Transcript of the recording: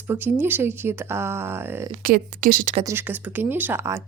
Спокійніший кіт, а кішечка трішки спокійніша, а